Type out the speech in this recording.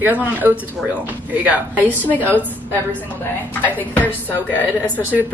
You guys want an oat tutorial? Here you go. I used to make oats every single day. I think they're so good, especially with